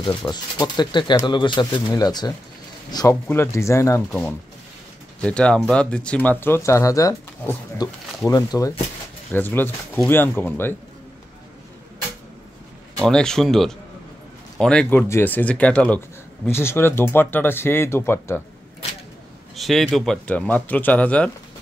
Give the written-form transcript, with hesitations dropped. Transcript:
4500। প্রত্যেকটা ক্যাটালগের সাথে মিল আছে, সবগুলো ডিজাইন আনকমন, যেটা আমরা দিচ্ছি মাত্র 4000। বলেন তো ভাই, ড্রেসগুলো খুবই আনকমন ভাই, অনেক সুন্দর, অনেক গর্জিয়াস। এই যে ক্যাটালগ, বিশেষ করে দোপাট্টাটা, সেই দোপাট্টা, সেই দোপাট্টা মাত্র 4000।